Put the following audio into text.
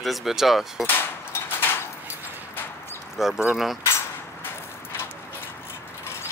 This bitch off. Got bro now.